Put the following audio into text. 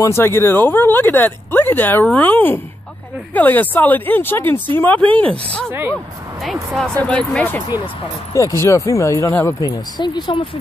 Once I get it over, look at that. Look at that room. Okay. I got like a solid inch. I can see my penis. Oh, cool. Thanks for the information. Penis part. Yeah, because you're a female. You don't have a penis. Thank you so much for